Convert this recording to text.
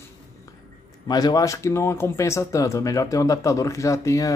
Mas eu acho que não compensa tanto. É melhor ter um adaptador que já tenha